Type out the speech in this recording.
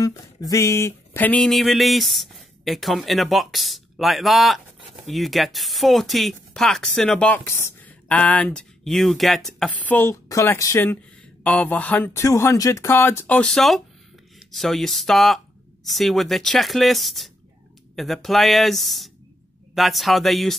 The Panini release, it come in a box like that. You get 40 packs in a box and you get a full collection of 200 cards or so. So you start, see with the checklist, the players, that's how they used.